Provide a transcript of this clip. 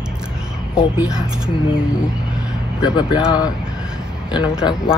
Oh, we have to move, blah blah blah. And I was like, why?